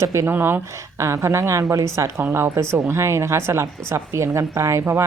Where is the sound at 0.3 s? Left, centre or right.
Right.